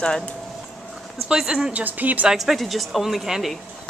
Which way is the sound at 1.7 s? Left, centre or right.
Right.